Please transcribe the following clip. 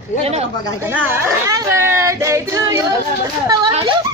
Yan na. Pagahin ka na. Happy birthday to you. How are you?